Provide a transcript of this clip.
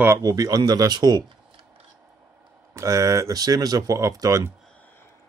Part will be under this hole. The same as what I've done.